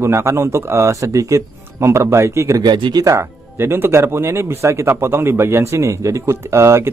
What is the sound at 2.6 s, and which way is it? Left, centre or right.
Speech, right.